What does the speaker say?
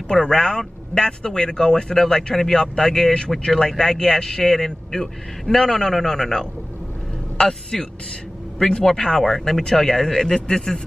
Around, that's the way to go instead of like trying to be all thuggish with your like baggy ass shit and do no, no, no, no, no, no, no. A suit brings more power. Let me tell you, this is